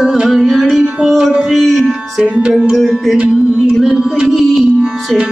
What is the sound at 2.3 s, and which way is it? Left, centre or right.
Music, centre.